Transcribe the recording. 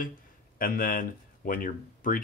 And then when you're breaching